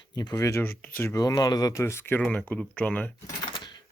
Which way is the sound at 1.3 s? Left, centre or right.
Left.